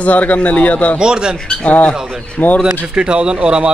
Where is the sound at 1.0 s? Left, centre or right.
Centre.